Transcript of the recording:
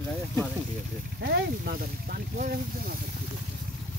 হ্যাঁ, মাদার পানি।